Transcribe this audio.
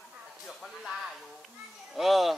เชือกมะลิลาอยู่ เออ